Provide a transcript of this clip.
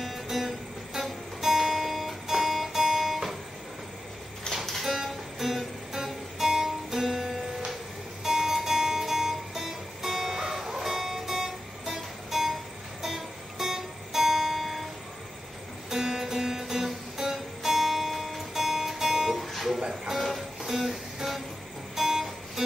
ลูกแบตพังแล้ว